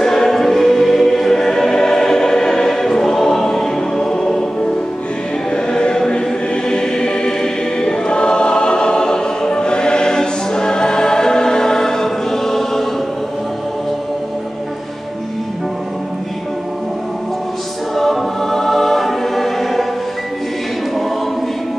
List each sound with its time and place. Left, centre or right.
0.0 s choir: centre
5.5 s choir: left
17.9 s choir: centre